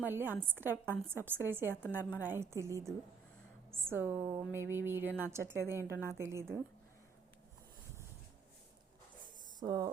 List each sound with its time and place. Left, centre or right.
0.0 s a woman's voice: centre
9.6 s speech: centre